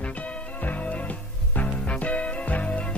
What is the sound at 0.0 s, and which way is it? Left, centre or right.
Music, left.